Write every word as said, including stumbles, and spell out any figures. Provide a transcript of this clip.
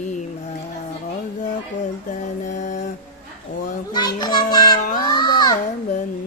Ma razaqtana wa qina adzaban.